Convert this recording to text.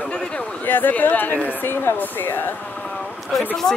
Yeah, they're building a casino up here. I think the